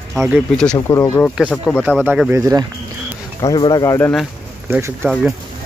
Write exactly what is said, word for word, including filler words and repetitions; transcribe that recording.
आगे पीछे सबको रोक रोक के सबको बता बता के भेज रहे हैं। काफ़ी बड़ा गार्डन है, देख सकते हैं आप ये।